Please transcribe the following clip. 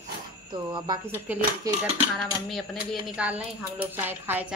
तो अब बाकी सबके लिए देखिए इधर खाना मम्मी अपने लिए निकाल रही, हम लोग चाहे खाए चाहे।